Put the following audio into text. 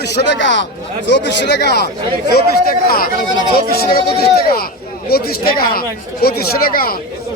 2400 টাকা, 2400 টাকা, 24 টাকা, 2400 টাকা, 25 টাকা, 25 টাকা, 2500 টাকা।